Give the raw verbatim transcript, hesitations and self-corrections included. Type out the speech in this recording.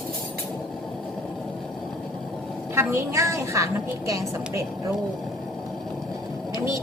ทำง่ายๆค่ะ น้ำพริกแกงสำเร็จรูป ไม่มี